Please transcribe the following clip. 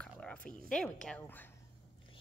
Collar off of you. There we go.